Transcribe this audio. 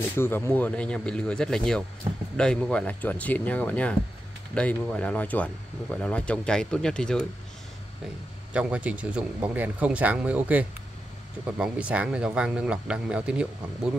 Để chui vào mua nên anh em bị lừa rất là nhiều. Đây mới gọi là chuẩn xịn nha các bạn nha. Đây mới gọi là loa chuẩn, mới gọi là loa chống cháy tốt nhất thế giới. Đấy. Trong quá trình sử dụng bóng đèn không sáng mới ok, chứ còn bóng bị sáng là do vang nâng lọc đang méo tín hiệu khoảng 40.